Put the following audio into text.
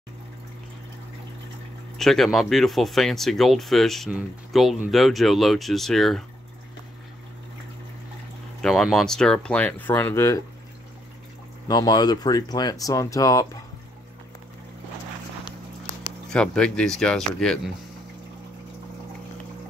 Check out my beautiful fancy goldfish and golden dojo loaches here. Got my Monstera plant in front of it. And all my other pretty plants on top. Look how big these guys are getting.